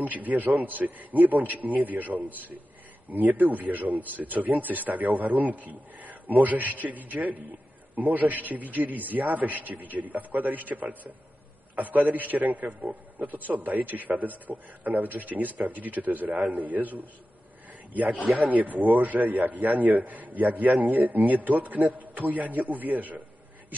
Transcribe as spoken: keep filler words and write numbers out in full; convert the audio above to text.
Bądź wierzący, nie bądź niewierzący. Nie był wierzący, co więcej, stawiał warunki. Możeście widzieli, możeście widzieli, zjaweście widzieli, a wkładaliście palce, a wkładaliście rękę w bok. No to co, dajecie świadectwo, a nawet żeście nie sprawdzili, czy to jest realny Jezus? Jak ja nie włożę, jak ja nie, jak ja nie, nie dotknę, to ja nie uwierzę. I